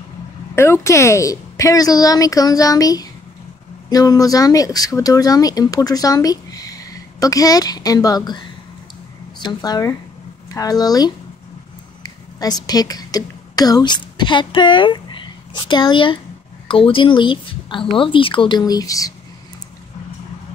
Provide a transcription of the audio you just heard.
Okay, Parasol Zombie, Cone Zombie, Normal Zombie, Excavator Zombie, Importer Zombie, Bughead, and Bug. Sunflower, Power Lily. Let's pick the Ghost Pepper, Stellia, Golden Leaf. I love these golden leaves.